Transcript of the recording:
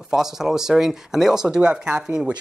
Phosphatidylserine, and they also do have caffeine, which